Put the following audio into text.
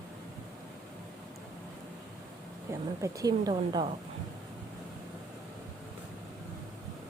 เดี๋ยวมันไปทิ่มโดนดอก